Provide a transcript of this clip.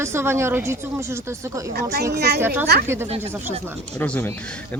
Zainteresowania rodziców, myślę, że to jest tylko i wyłącznie kwestia czasu, kiedy będzie zawsze z nami. Rozumiem.